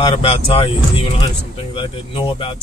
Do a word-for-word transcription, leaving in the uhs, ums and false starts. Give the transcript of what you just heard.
About tires, even learned some things I didn't know about.